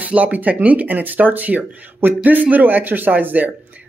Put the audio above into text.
Sloppy technique, and it starts here with this little exercise there.